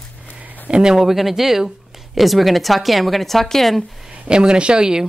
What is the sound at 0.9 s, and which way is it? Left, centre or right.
Speech, centre.